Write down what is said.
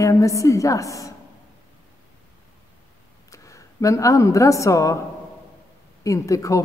Messias. Men andra sa, inte kommer.